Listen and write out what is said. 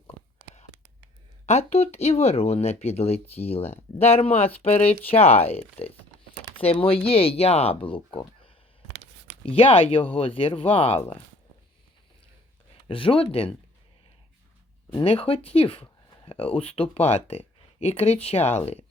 А тут і ворона підлетіла. Дарма сперечаєтесь. Це моє яблуко. Я його зірвала. Жоден не хотів уступати і кричали.